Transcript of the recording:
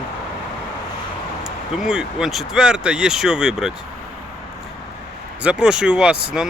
Тому он четверта, є що вибрати. Запрошую вас на